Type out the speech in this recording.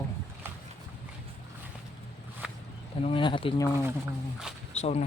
Tanungin natin yung sa una.